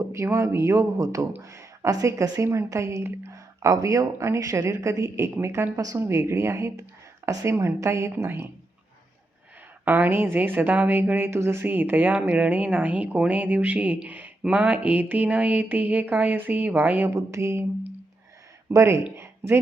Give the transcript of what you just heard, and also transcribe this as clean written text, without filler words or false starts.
किंवा वियोग होतो असे कसे म्हणता येईल? अवयव आणि शरीर कधी एकमेकांपासून वेगळी आहेत असे म्हणता येत नाही. आणि जे सदा वेगळे तुजसी, तया मिळणे नाही कोणे दिवशी, मा येती न येती हे कायसी वायबुद्धी. बरे, जे.